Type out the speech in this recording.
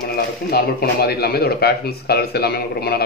நல்லாயிருக்கும். நார்மல் பூனை மாதிரி இல்லாமல் இதோட பேட்டர்ன்ஸ், கலர்ஸ் எல்லாமே உங்களுக்கு ரொம்ப நல்லா.